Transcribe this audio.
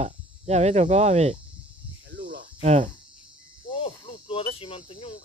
Giờ mấy tụi có mì. Ừ. Ô, lụt tua đó chỉ mà tự nhiên.